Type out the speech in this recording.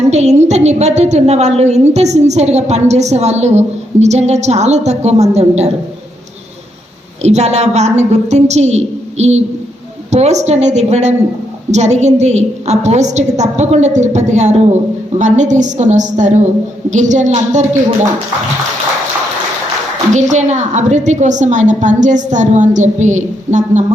అంటే ఇంత నిబద్ధత ఉన్న వాళ్ళు, ఇంత సిన్సియర్గా పనిచేసే వాళ్ళు నిజంగా చాలా తక్కువ మంది ఉంటారు. ఇవాళ వారిని గుర్తించి ఈ పోస్ట్ అనేది ఇవ్వడం జరిగింది. ఆ పోస్ట్కి తప్పకుండా తిరుపతి గారు వన్నీ తీసుకొని వస్తారు. గిరిజనులందరికీ కూడా గిరిజన అభివృద్ధి కోసం ఆయన పనిచేస్తారు అని చెప్పి నాకు నమ్మకం.